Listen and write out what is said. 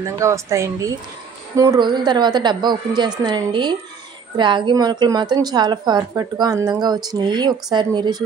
అందంగా వస్తాయండి. 3 రోజుల తర్వాత డబ్బా ఓపెన్ చేస్తున్నానండి. రాగి మొలకలు మాత్రం చాలా పర్ఫెక్ట్గా అందంగా వచ్చినాయి. ఒకసారి మీరే.